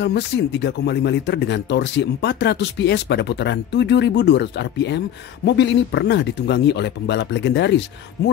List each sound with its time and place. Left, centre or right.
0.0 s speech: left